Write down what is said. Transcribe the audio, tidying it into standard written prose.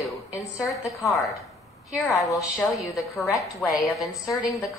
Insert the card. Here I will show you the correct way of inserting the